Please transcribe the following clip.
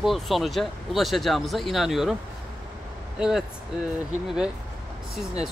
Bu sonuca ulaşacağımıza inanıyorum. Evet Hilmi Bey, siz ne